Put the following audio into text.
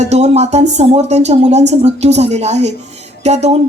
दोन मातांसमोर त्यांच्या मुलांचा मृत्यू झालेला आहे. त्या दोन.